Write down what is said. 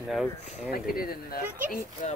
No candy. Like they did in the.